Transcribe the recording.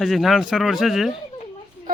હજી નારાયણ સરોવર છે જે.